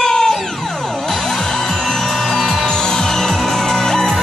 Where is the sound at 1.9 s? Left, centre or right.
Centre.